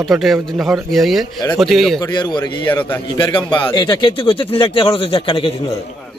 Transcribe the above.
হত টিয়া গিয়ে ক্ষতি অইয়ে? লক্ষ টিয়ার উঅরে গিয়ে আর তা, ইবার কাম বাদ। এটা খেতি গইত্তে 3 লাখ টিয়া খরচ অইছে একখানে খেতি।